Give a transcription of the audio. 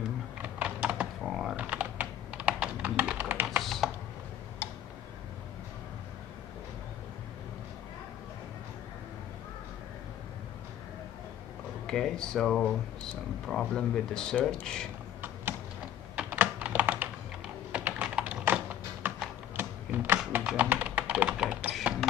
For vehicles. Okay, so some problem with the search. Intrusion detection.